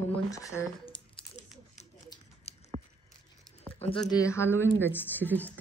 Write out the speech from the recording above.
མོ་མོ་ཅིག་ཟ། ང་ཚོ་དེ་ཧ་ལོ་ཝིན་ག་ཅི་ཆི་རིགས།